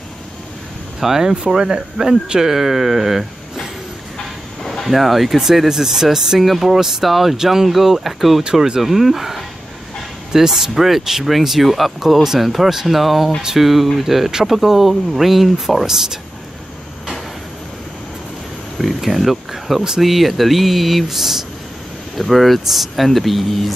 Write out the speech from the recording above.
Time for an adventure! Now, you could say this is a Singapore-style jungle ecotourism. This bridge brings you up close and personal to the tropical rainforest. You can look closely at the leaves, the birds, and the bees.